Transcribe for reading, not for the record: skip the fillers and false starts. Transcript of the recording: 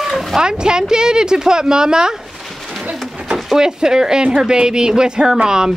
I'm tempted to put Mama with her and her baby with her mom.